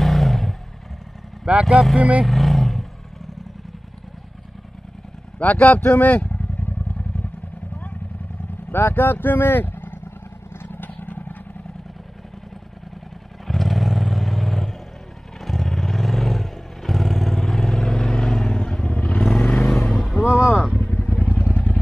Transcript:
Back up to me. Back up to me. Back up to me. Whoa, whoa, whoa.